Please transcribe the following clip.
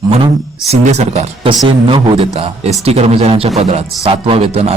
म्हणून शिंदे सरकार तसे न होऊ देता ST कर्मचाऱ्यांच्या पदरात सातवा वेतन.